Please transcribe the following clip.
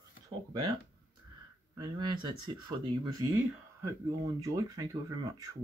talk about. Anyways, that's it for the review. Hope you all enjoyed. Thank you very much for